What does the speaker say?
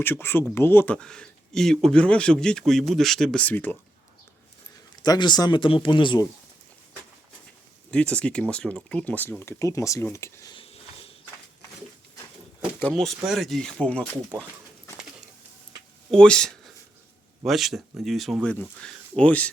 Чи кусок болота, і обірвався к дідьку, і будеш ти без світла. Так же саме тому понизові. Дивіться, скільки масльонок. Тут масльонки, тут масльонки. Там спереді їх повна купа. Ось. Бачите, надіюсь, вам видно. Ось.